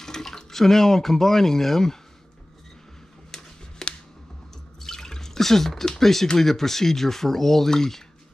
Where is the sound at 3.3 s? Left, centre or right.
Centre.